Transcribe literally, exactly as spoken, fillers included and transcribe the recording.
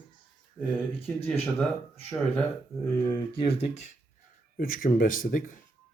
E, ikinci yaşa da şöyle e, girdik. üç gün besledik.